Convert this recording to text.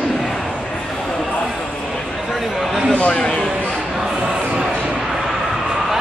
Is there any more? There's no Mario here.